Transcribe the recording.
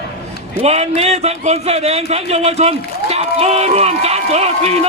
วันนี้ทั้งคนเสื้อแดงทั้งเยาวชนจับมือร่วมกันเถอะพี่น้อง